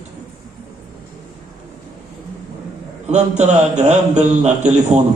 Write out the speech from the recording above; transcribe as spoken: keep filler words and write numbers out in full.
ಅನಂತರ Graham ಬೆಲ್ನ telephone.